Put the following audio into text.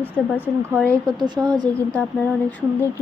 বুঝতে পারছেন ঘরে কত সহজে কিন্তু আপনারা অনেক সুন্দর।